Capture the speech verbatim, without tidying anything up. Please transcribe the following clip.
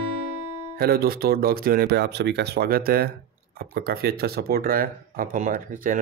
Hello दोस्तों, dogs दीवाने पे आप सभी का स्वागत है। आपका काफ़ी अच्छा सपोर्ट रहा है। आप हमारे चैनल।